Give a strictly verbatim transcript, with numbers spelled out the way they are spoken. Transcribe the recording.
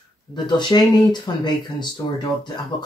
De dossier niet vanwege doordat de.